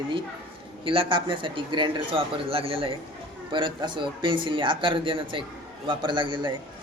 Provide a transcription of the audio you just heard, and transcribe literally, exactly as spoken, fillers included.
हिला कापण्यासाठी ग्राइंडरचा वापर लागलेला आहे. परत असं पेन्सिलने आकार देण्याचा एक वापर लागलेला आहे.